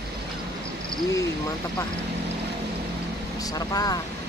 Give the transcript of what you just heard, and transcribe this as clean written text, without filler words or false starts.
Wih, mantap Pak. Besar Pak.